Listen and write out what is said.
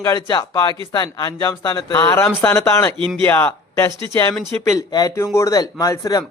കളിച്ച പാകിസ്ഥാൻ അഞ്ചാം സ്ഥാനത്ത്. ആറാം സ്ഥാനത്താണ് ഇന്ത്യ. ടെസ്റ്റ് ചാമ്പ്യൻഷിപ്പിൽ ഏറ്റവും കൂടുതൽ മത്സരം